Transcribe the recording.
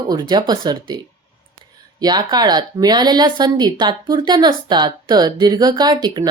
ऊर्जा पसरते. या काळात मिळालेल्या संधी तात्पुरत्या नसतात, तर दीर्घकाळ टिकणाऱ्या.